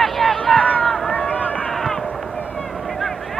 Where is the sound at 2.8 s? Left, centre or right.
Centre.